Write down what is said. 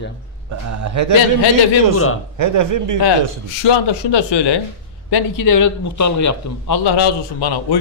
Hedefim büyük diyorsun. Bura. Hedefim büyük diyorsun. Şu anda şunu da söyleyeyim. Ben iki devlet muhtarlığı yaptım. Allah razı olsun bana oy.